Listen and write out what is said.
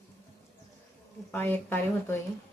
पहा, एक तारी होतोय.